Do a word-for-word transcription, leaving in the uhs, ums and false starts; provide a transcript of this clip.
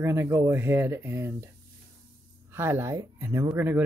We're gonna go ahead and highlight, and then we're gonna go